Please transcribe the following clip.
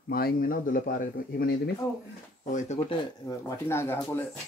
මායිම් වෙනවා දොළ පාරකට. එහෙම නේද මිස්? ඔව්. ඔව්, එතකොට වටිනා ගහකොළ.